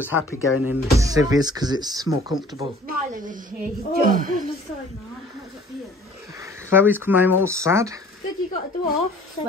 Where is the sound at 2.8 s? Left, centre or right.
Right.